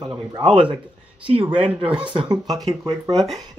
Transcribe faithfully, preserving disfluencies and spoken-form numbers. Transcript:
Fuck on me, bro. I was like, she ran the door so fucking quick, bro.